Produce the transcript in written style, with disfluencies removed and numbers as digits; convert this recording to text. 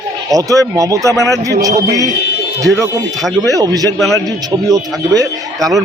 অতএব মমতা ব্যানার্জির ছবি যেরকম থাকবে, অভিষেক ব্যানার্জির ছবিও থাকবে, কারণ।